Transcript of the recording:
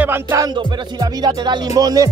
Levantando, pero si la vida te da limones,